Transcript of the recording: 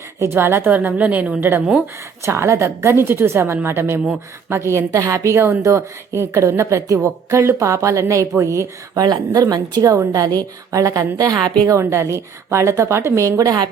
ఈ జ్వాలాతోరణంలో నేను ఉండడము చాలా దగ్గర నుంచి చూసామన్నమాట మేము. మాకు ఎంత హ్యాపీగా ఉందో. ఇక్కడ ఉన్న ప్రతి ఒక్కళ్ళు పాపాలన్నీ అయిపోయి వాళ్ళందరూ మంచిగా ఉండాలి, వాళ్ళకంతా హ్యాపీగా ఉండాలి, వాళ్ళతో పాటు మేము కూడా హ్యాపీ.